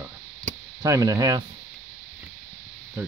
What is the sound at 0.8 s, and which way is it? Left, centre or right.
Speech, centre.